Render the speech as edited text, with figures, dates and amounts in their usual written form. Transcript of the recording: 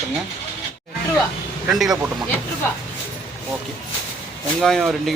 2 kilo போட்டுமா? Okay. வெங்காயம் 2.